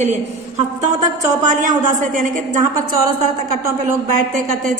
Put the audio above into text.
लिए। हफ्तों तक चौपालियां उदास रहती है, यानी कि जहाँ पर चौरस्ता रहता, कट्टों पे लोग बैठते करते।